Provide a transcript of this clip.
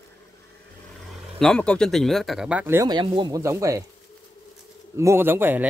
Nói một câu chân tình với tất cả các bác, nếu mà em mua một con giống về,